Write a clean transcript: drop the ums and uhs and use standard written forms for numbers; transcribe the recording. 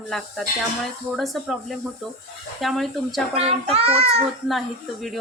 लागतात, त्यामुळे थोडंसं प्रॉब्लेम होतो, त्यामुळे तुमच्यापर्यंत पोच होत नाहीत व्हिडिओ.